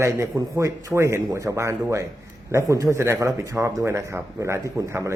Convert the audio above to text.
เนี่ยคุณช่วยเห็นหัวชาวบ้านด้วย และคุณช่วยแสดงความรับผิดชอบด้วยนะครับ เวลาที่คุณทำอะไร